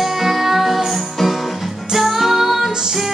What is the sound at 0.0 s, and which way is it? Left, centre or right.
Music, centre.